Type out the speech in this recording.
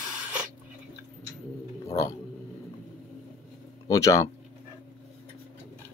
ほら。おーちゃん。